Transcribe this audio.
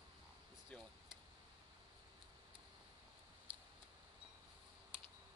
Из тела.